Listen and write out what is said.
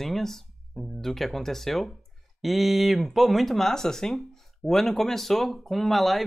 Do que aconteceu. E, pô, muito massa, assim. O ano começou com uma live.